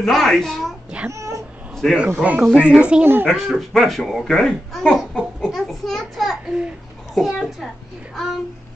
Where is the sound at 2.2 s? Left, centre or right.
Centre.